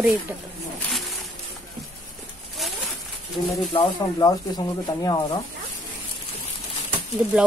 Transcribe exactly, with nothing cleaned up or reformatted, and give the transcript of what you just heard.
Rate. இதே மாதிரி blouse blouse piece உங்களுக்கு தனியாக வரும். இது.